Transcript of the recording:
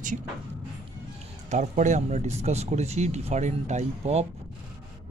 তারপরে আমরা ডিসকাস করেছি different type of.